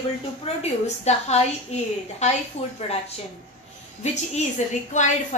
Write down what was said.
Able to produce the high yield, high food production, which is required for.